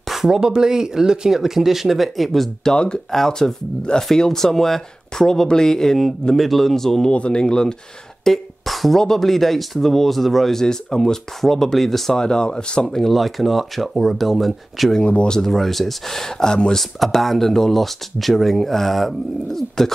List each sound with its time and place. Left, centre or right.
0.1 s speech: centre
2.7 s speech: left
7.1 s speech: left
8.2 s a sound: centre
9.0 s speech: centre
12.2 s speech: left
12.8 s speech: centre
15.0 s speech: left
15.4 s speech: centre